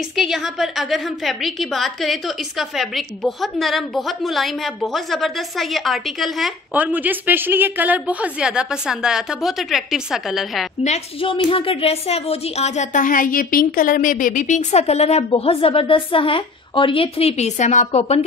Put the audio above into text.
इसके यहाँ पर अगर हम फैब्रिक की बात करें तो इसका फैब्रिक बहुत नरम, बहुत मुलायम है, बहुत जबरदस्त सा ये आर्टिकल है और मुझे स्पेशली ये कलर बहुत ज्यादा पसंद आया था, बहुत अट्रैक्टिव सा कलर है। नेक्स्ट जो मिन्हा का ड्रेस है वो जी आ जाता है ये पिंक कलर में, बेबी पिंक सा कलर है, बहुत जबरदस्त सा है और ये 3 पीस है। मैं आपको ओपन